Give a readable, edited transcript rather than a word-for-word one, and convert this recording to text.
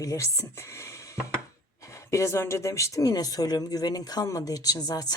Biraz önce demiştim, yine söylüyorum, güvenin kalmadığı için zaten.